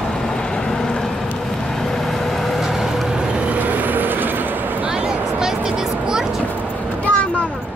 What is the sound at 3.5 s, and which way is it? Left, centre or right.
Vehicle, right.